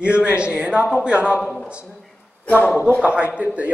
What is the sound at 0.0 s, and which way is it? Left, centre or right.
Speech, right.